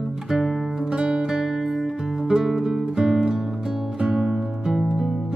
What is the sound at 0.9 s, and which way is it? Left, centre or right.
Music, centre.